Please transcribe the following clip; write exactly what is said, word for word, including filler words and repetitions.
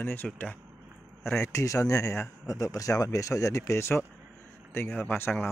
Ini sudah ready soundnya ya untuk persiapan besok. Jadi besok tinggal pasang lampu.